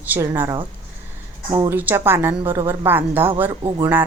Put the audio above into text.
चिरणार आहोत. मोहरीच्या पानांबरोबर बांधावर उगणारा.